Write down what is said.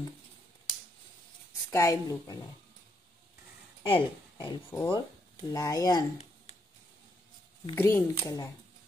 Sky blue color. L, L for lion, green color.